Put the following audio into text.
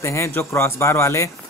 हैं जो cross bar वाले।